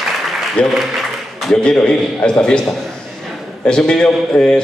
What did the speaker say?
Yo quiero ir a esta fiesta. Es un vídeo.